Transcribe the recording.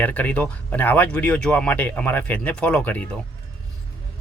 કરી દો અને આવા જ વિડીયો જોવા માટે અમારા પેજને ફોલો કરી દો.